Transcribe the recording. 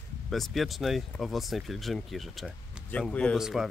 Bezpiecznej, owocnej pielgrzymki życzę. Dziękuję. Pan błogosławi.